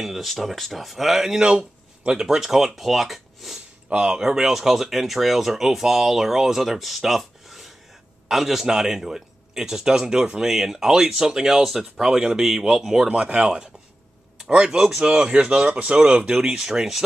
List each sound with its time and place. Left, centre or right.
0.0 s speech: centre
1.4 s speech: centre
4.0 s a man's voice: centre